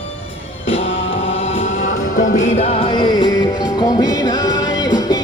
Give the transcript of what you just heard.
ของพี่ได้ ของพี่นาย.